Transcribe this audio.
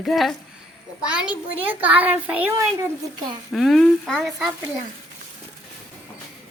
பானிபூரியும் காளான் ஃப்ரையும் வாங்கிட்டு வந்திருக்கேன். வாங்க சாப்பிடலாம்.